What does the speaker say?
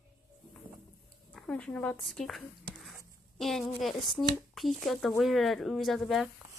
Mention about the Scarecrow. And you get a sneak peek at the wizard that ooze at the back.